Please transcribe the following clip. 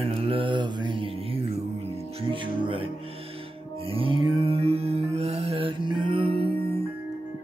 Love and you treat you right. And you I know.